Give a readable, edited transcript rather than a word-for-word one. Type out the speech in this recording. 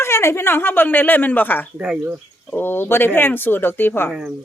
เฮ็ดให้พี่น้องเฮาเบิ่งได้เลยแม่นบ่ค่ะ ได้อยู่ โอ้บ่ได้แพงสูตรดอกติพ่อ แม่น